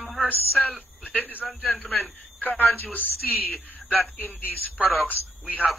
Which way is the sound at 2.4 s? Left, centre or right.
Left.